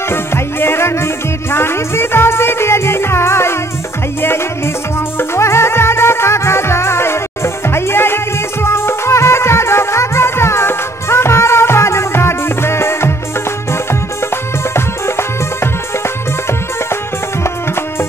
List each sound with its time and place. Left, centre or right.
0.1 s music: left
5.3 s music: left
15.0 s music: left